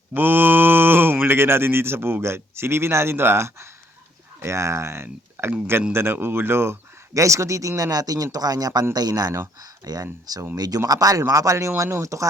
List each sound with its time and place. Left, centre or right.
0.1 s speech: right
7.1 s speech: right
7.8 s speech: right